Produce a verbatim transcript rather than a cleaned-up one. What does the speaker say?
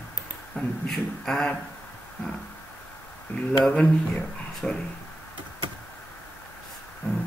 And we should add uh, eleven here, sorry.